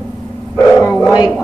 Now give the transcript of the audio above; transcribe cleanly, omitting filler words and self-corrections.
Or white.